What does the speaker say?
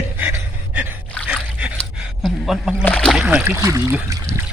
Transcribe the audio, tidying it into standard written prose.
มันเด็กหน่อยคือขี้ดีอยู่